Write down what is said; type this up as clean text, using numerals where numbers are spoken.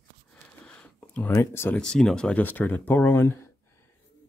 All right, so let's see now. So I just turned that power on.